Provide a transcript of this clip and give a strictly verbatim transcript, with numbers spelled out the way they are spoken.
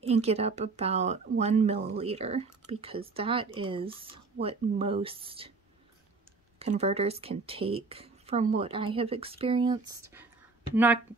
Ink it up about one milliliter because that is what most converters can take from what I have experienced. I'm not